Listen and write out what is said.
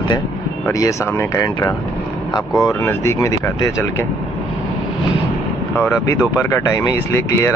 हैं। और ये सामने कैंट रहा, आपको और नज़दीक में दिखाते हैं चल के। और अभी दोपहर का टाइम है इसलिए क्लियर।